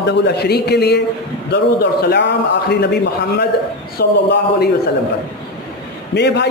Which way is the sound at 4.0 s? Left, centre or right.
Left.